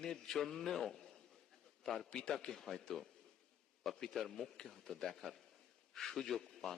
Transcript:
জন্যেও তার পিতাকে হয়তো বা পিতার মুখকে হয়তো দেখার সুযোগ পান।